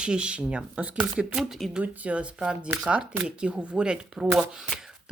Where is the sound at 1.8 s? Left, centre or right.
Right.